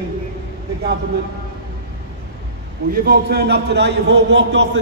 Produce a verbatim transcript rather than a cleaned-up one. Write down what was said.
The government. Well, you've all turned up today, you've all walked off the